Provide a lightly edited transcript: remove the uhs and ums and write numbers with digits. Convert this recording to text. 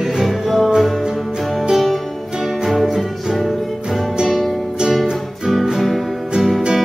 หล่น